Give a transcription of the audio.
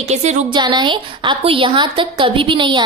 तरीके से रुक जाना है, आपको यहाँ तक कभी भी नहीं आना।